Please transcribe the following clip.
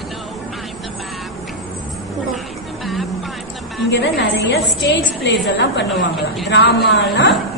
இங்கதான் நிறைய stage place எல்லாம் பண்ணுவாங்களாம், டிராமாலாம்.